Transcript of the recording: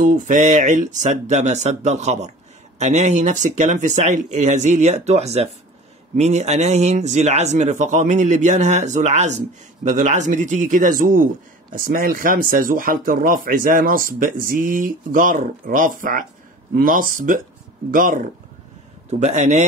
فاعل، سد ما سد الخبر. أناهي نفس الكلام في السعي، هذه الياء تحذف. مين أناهن؟ ذي العزم رفقاء. مين اللي بينهى؟ ذو العزم. يبقى ذو العزم دي تيجي كده ذو، أسماء الخمسة، ذو حالة الرفع، ذا نصب، ذي جر، رفع نصب جر، تبقى.